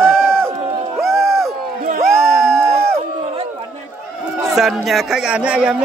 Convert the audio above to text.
Sân nhà khách ăn nhá anh em nhé.